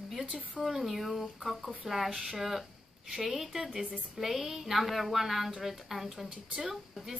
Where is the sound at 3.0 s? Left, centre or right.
Centre.